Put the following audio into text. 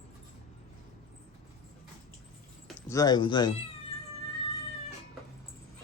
જો આવ્યું, જો આવ્યું.